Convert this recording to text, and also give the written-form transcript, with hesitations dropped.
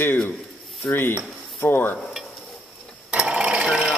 2, 3, 4. Turn it